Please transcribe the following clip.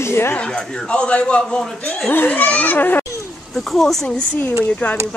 Yeah. Out here. Oh, they won't want to do it. The coolest thing to see when you're driving by.